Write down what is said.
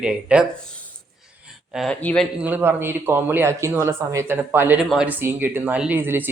ആയിട്ട്. ഈവൻ നിങ്ങൾ പറഞ്ഞ ഈ ഒരു കോമഡി ആക്കി എന്ന് പറഞ്ഞ സമയത്ത് തന്നെ പലരും ആ ഒരു സീൻ കേട്ട് നല്ല രീതിയിൽ.